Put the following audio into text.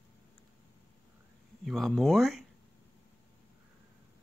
You want more?